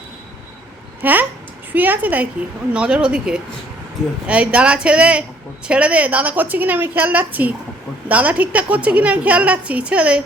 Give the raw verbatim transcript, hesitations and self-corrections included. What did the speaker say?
হ্যাঁ, শুয়ে আছে তাই কি, ওর নজর ওদিকে। এই দাঁড়া, ছেড়ে দে, ছেড়ে দে। দাদা করছে কিনা আমি খেয়াল রাখছি, দাদা ঠিকঠাক করছে কিনা আমি খেয়াল রাখছি, ছেড়ে দে।